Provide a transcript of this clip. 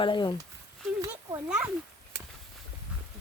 Pala yun. Hindi ko alam.